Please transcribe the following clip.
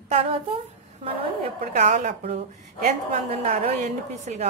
తర్వాత మనం ఎప్పుడు కావాలి అప్పుడు ఎంతమంది ఉన్నారో ఎన్ని పీసులు.